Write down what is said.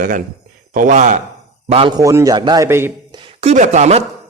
แล้วกัน เพราะว่าบางคนอยากได้ไป คือแบบสามารถ